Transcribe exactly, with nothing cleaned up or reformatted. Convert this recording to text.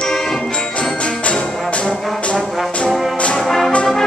(no speech)